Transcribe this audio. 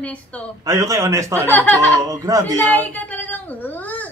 Honesto. Ay, okay, honesto, alam ko. Oh, grabe Si yun. Laika talagang,